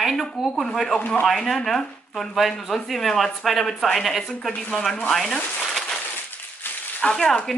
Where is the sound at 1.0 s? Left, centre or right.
Left.